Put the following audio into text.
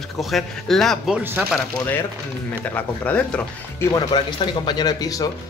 Que coger la bolsa para poder meter la compra dentro. Y bueno, por aquí está mi compañero de piso.